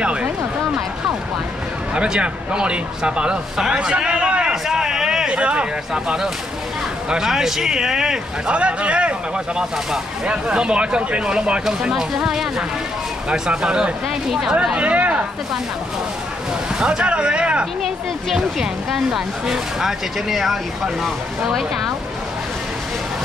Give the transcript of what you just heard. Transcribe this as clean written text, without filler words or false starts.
朋友都要买炮管。来要食，拢予你300了，300。 300了，来四个，来300块，300，300，拢无爱讲冰哦，拢无爱讲冰哦。什么时候要来？来300了。在提早在士官长说。好，再落来啊！今天是煎卷跟软丝。啊，姐姐你啊，一份哦。我维早。